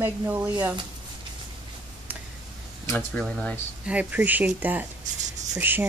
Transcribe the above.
Magnolia. That's really nice. I appreciate that for sharing.